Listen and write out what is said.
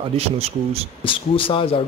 additional schools. The school size are